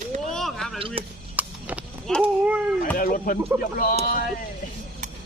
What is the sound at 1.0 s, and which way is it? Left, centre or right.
Speech, right.